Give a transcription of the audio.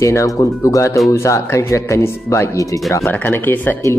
Seenaan kun dhugaa ta'uusaa kan shakkanis baay'eetu jira. Bara kana keessa.